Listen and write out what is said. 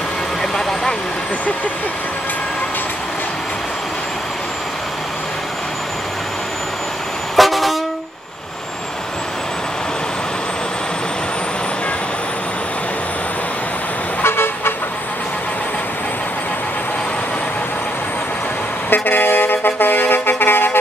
En Matatán.